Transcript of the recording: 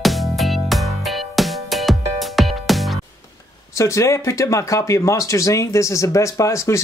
So today I picked up my copy of Monsters, Inc. This is a Best Buy exclusive.